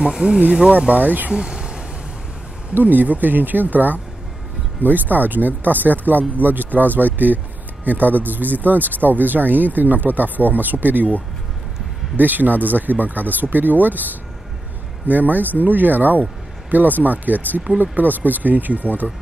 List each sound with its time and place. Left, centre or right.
0.2 s speech: right
1.3 s a sound: right
2.7 s speech: right
12.2 s speech: right